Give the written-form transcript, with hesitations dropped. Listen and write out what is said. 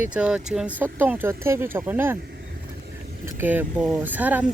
저 지금 소똥 저 퇴비 저거는 이렇게 뭐 사람.